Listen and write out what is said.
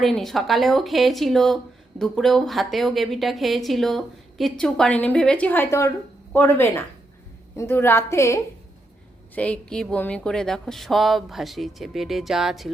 করেনি, সকালেও খেয়েছিল, দুপুরেও ভাতেও গ্রেভিটা খেয়েছিল, কিচ্ছু করেনি। ভেবেছি হয়তো ওর করবে না, কিন্তু রাতে সেই কি বমি করে দেখো সব ভাসিয়েছে, বেডে যা ছিল।